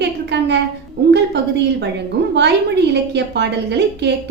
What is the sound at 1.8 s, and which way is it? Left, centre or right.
A woman's voice, right.